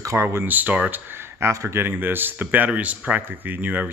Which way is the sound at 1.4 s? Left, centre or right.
Right.